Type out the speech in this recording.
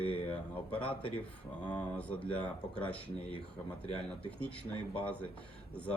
Операторів задля покращення їх матеріально-технічної бази. За